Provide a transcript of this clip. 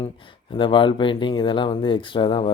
அந்த வால் பெயிண்டிங் இதெல்லாம் வந்து எக்ஸ்ட்ரா தான்.